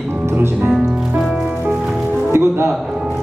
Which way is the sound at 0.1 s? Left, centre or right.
Right.